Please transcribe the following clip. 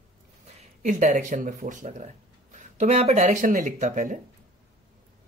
इस डायरेक्शन में फोर्स लग रहा है। तो मैं यहाँ पे डायरेक्शन नहीं लिखता पहले।